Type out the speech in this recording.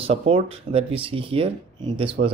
Support that we see here, this was